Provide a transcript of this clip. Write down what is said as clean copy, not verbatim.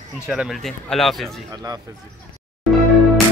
इंशाल्लाह मिलते हैं। अल्लाह हाफिज़ जी। अल्लाह हाफिज़ जी।